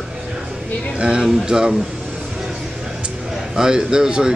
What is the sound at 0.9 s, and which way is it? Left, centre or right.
Speech, right.